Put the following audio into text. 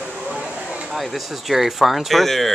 Hi, this is Jerry Farnsworth. Hey there.